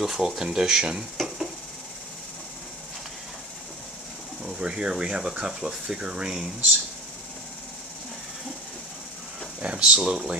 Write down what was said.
Beautiful condition. Over here we have a couple of figurines. Absolutely.